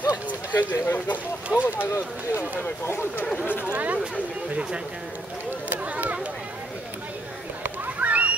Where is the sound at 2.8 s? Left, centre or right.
Left.